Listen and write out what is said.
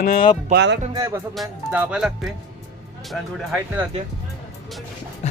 पण 12 टन काय बसत नाही, दाबायला लागते कारण थोडी हाईट नाही जाते.